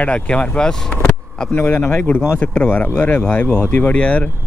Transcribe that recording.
रखी हमारे पास, अपने को जाना भाई गुड़गांव सेक्टर 12। अरे भाई बहुत ही बढ़िया यार।